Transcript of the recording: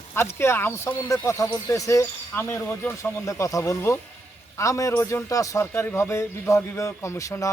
আজকে আম সম্বন্ধে কথা বলতে এসে আমের ওজন সম্বন্ধে কথা বলবো। আমের ওজনটা সরকারিভাবে বিভাগীয় কমিশনার।